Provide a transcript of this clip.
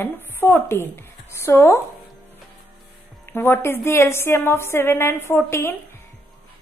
And 14. So, what is the LCM of 7 and 14?